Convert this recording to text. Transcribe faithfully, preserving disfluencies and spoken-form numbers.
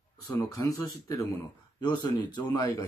その乾燥しているもの、要するに腸内が。